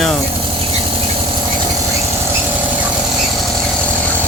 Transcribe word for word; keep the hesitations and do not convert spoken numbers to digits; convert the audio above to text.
No.